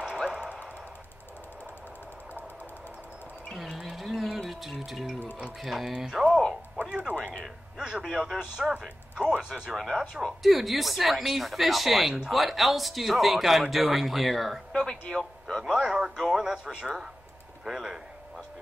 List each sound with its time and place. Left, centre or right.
0.0 s a sound: centre
3.6 s a sound: centre
4.5 s music: centre
5.6 s speech: centre
6.8 s music: right
7.4 s speech: centre
9.1 s speech: right
9.4 s speech: centre
14.8 s a sound: centre
15.7 s radio: centre
16.2 s speech: centre